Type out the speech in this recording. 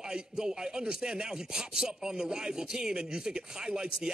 Though I understand now he pops up on the rival team and you think it highlights the